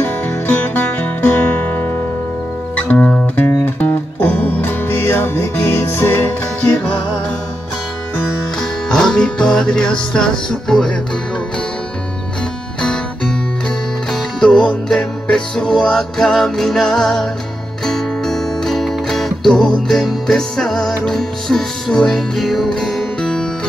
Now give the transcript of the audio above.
Un día me quise llevar a mi padre hasta su pueblo, donde empezó a caminar, donde empezaron sus sueños.